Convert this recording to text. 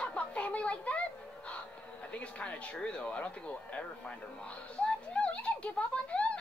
Talk about family like that? I think it's kind of true, though. I don't think we'll ever find our moms. What? No, you can't give up on them.